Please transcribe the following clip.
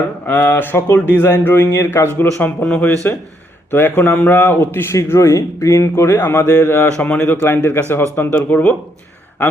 সকল ডিজাইন ড্রয়িংয়ের কাজগুলো সম্পন্ন হয়েছে। তো এখন আমরা অতি শীঘ্রই প্রিন্ট করে আমাদের সম্মানিত ক্লায়েন্টের কাছে হস্তান্তর করব।